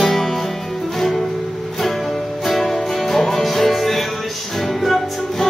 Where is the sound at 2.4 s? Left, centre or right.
Centre.